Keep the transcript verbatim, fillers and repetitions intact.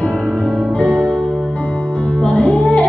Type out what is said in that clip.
Pa he.